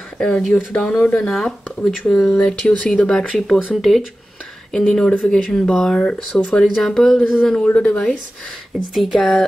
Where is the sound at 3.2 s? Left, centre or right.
Centre.